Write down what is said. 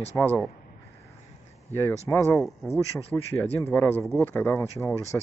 Не смазывал. Я ее смазал в лучшем случае один-два раза в год, когда она начинала уже.